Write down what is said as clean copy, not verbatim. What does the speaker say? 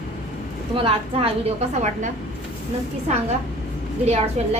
तुम्हाला आजचा हा व्हिडिओ कसा वाटला नक्की सांगा. व्हिडिओ आवडल्यास.